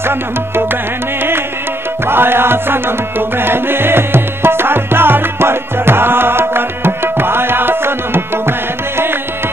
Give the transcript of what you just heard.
सनम को मैंने, पाया सनम को मैंने, सरदार पर चढ़ा कर पाया सनम को मैंने।